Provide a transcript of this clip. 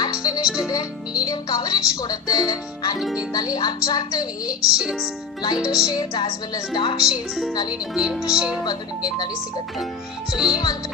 Finish ಇದೆ, medium coverage ಕೊಡುತ್ತೆ. And ನಿಮ್ಗೆ ಇದರಲ್ಲಿ attractive 8 shades, lighter shades as well as dark shades ನಲ್ಲಿ ನಿಮ್ಗೆ 8 ಶೇಡ್ ಬಂದು ನಿಮ್ಗೆ ಇದರಲ್ಲಿ ಸಿಗುತ್ತೆ. ಸೊ ಈ ಮಂತ್.